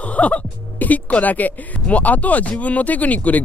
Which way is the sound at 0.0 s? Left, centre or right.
Left.